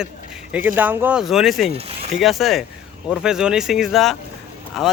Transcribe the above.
একে দাম গো জনি সিং, ঠিক আছে, ওরফে জনি সিং দা।